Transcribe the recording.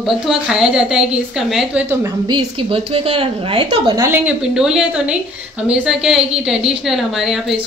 बथुआ खाया जाता है कि इसका महत्व है, तो हम भी इसकी बथुए का रायता बना लेंगे, पिंडोलिया तो नहीं। हमेशा क्या है कि ट्रेडिशनल हमारे यहाँ पे।